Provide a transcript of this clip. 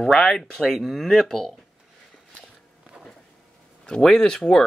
Ride plate nipple. The way this works.